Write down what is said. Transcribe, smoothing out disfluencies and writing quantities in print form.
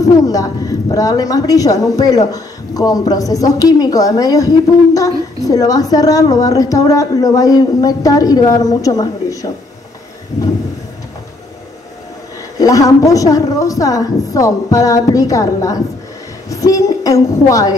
Profunda, para darle más brillo en un pelo con procesos químicos de medios y punta, se lo va a cerrar, lo va a restaurar, lo va a humectar y le va a dar mucho más brillo. Las ampollas rosas son para aplicarlas sin enjuague.